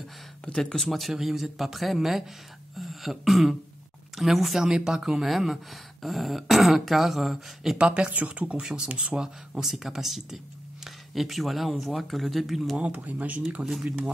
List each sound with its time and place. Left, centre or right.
0.6 s speech: centre
2.8 s a sound: centre
4.2 s speech: centre
7.7 s speech: centre
8.5 s speech: centre
12.7 s speech: right